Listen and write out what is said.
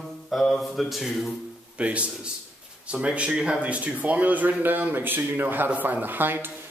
Of the two bases. So make sure you have these two formulas written down. Make sure you know how to find the height.